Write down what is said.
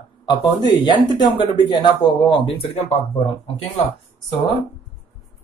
அப்போ வந்து nth term கண்டுபிடிக்க என்ன போவோம் அப்படின்னு சொல்லி தான் பார்க்க போறோம். ஓகேங்களா? ஸோ